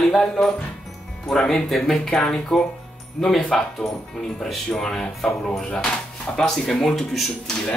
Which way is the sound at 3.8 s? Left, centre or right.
Left.